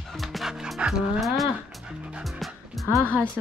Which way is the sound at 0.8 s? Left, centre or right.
Centre.